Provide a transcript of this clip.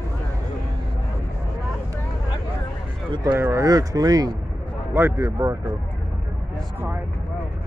This thing right here clean. I like that Bronco.